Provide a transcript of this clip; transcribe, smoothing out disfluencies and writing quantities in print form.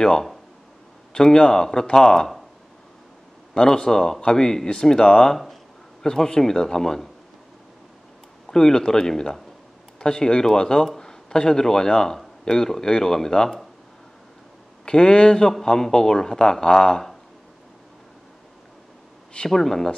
적냐? 그렇다. 나눴어. 값이 있습니다. 그래서 홀수입니다. 3은. 그리고 1로 떨어집니다. 다시 여기로 와서 다시 어디로 가냐? 여기로 갑니다. 계속 반복을 하다가 10을 만났어요.